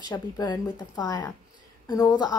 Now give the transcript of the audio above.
shall be burned with the fire, and all the